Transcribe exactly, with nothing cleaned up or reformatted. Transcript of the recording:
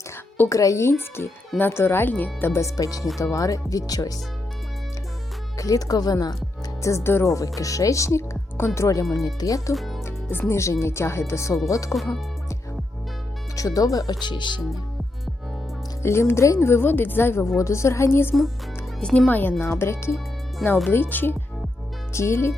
Українські натуральні та безпечні товари від Choice. Клітковина – це здоровий кишечник, контроль імунітету, зниження тяги до солодкого, чудове очищення. Лімдрейн виводить зайву воду з організму, знімає набряки на обличчі, тілі.